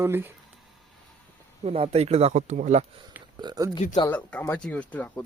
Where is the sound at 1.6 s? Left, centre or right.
Right.